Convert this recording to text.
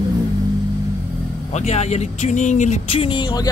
Regarde, il y a les tunings et les tunings, regarde.